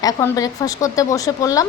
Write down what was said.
এখন ব্রেকফাস্ট করতে বসে পড়লাম।